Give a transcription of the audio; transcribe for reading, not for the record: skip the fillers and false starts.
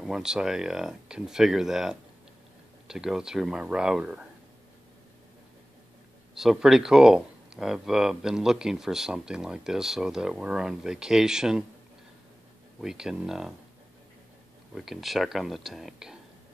Once I configure that to go through my router. So pretty cool. I've been looking for something like this so that we're on vacation, we can check on the tank.